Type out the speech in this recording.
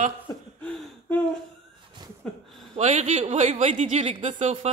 Why did you lick the sofa?